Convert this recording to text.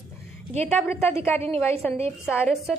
Gita वृत्ताधिकारी Niwai Sandeep Saraswat.